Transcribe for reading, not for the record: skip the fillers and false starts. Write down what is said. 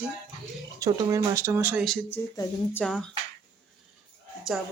ছোটো মেয়ের মাস্টারমশাই এসেছে, তাই জন্য চা চা।